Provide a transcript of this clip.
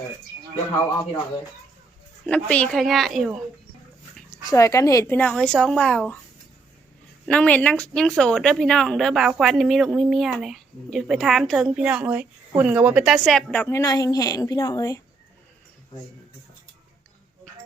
เดี๋ยวเผาเอาพี่น้องเลย น้ำปีขยะอยู่ สวยกันเหตุพี่น้องเอ้ยสองบ่าว น้องเม็ดนั่งยังโสดเด้อพี่น้องเด้อบ่าวควันนี่มีลูกมีเมียเลยอยู่ไปถามเถิงพี่น้องเอ้ยหุ่นก็บ่เป็นตาแซ่บดอกน้อยๆแห้งๆพี่น้องเอ้ย ไป